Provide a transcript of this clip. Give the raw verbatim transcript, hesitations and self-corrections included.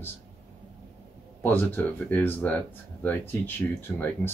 Positive is that they teach you to make mistakes.